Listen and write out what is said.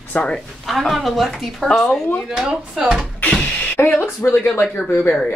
Sorry. I'm not a lefty person, you know? So. I mean, it looks really good like your boob area.